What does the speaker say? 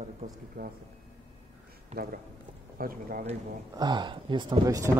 Polski klasyk. Dobra, chodźmy dalej, bo... Jest tam wejście na